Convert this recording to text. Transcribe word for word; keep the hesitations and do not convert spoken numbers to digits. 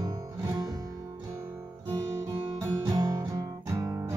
(no speech)